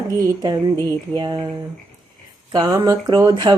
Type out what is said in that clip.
ಗೀತಂ ದೀರ್ಯ. ಕಾಮಕ್ರೋಧ.